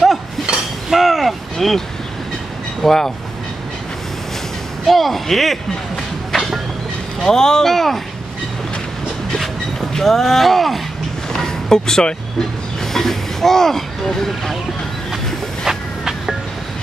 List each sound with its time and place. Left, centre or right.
0.5 s a sound: right
0.8 s vehicle: centre
2.8 s speech: centre
4.8 s speech: centre
7.2 s speech: centre
7.6 s speech: centre
9.9 s speech: centre
11.3 s music: centre
12.8 s a sound: centre
15.6 s a sound: centre